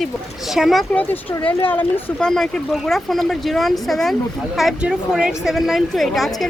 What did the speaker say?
Shyama cloth store, railway Alamin super market, Bogura. Phone number 01750487928। আজকের।